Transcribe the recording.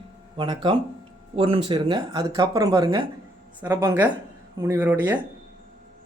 வணக்கம். ஒரு நிமிஷம் இருங்க. அதுக்கப்புறம் பாருங்கள், சரபங்க முனிவருடைய.